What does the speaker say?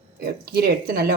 கீரை எடுத்து நல்லா.